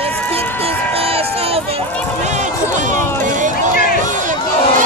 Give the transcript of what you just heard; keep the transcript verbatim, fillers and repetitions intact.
Let's get this bus over. Come on, come on. There you go again.